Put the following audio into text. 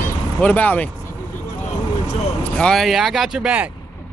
What about me? All right, yeah, I got your back.